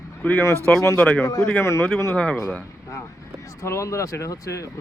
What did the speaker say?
কুড়িগ্রামের স্থলবন্দর এখানে, কুড়িগ্রামের নদী বন্দর থাকার কথা। হ্যাঁ, স্থলবন্দর আছে, এটা হচ্ছে।